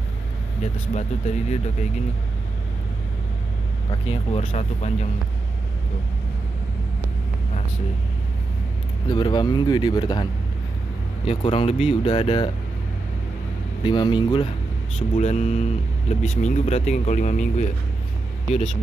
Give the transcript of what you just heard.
Di atas batu tadi dia udah kayak gini. Kakinya keluar satu panjang. Tuh. Asli. Udah berapa minggu ya dia bertahan? Ya kurang lebih udah ada 5 minggu lah. Sebulan lebih seminggu berarti kan kalau 5 minggu ya. Dia udah.